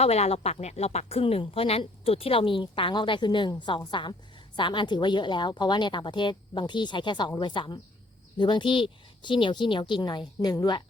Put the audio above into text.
เวลาเราปักเนี่ยเราปักครึ่งหนึ่งเพราะฉะนั้นจุดที่เรามีตางอกได้คือ1 2 3 3อันถือว่าเยอะแล้ว เพราะว่าในต่างประเทศบางที่ใช้แค่2ด้วยซ้ำ หรือบางที่ขี้เหนียวขี้เหนียวกิ่งหน่อย1ด้วย